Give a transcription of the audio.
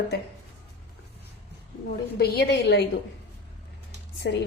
ನೋಡಿ, ಬೇಯದೇ ಇಲ್ಲ ಇದು. ಸರಿ.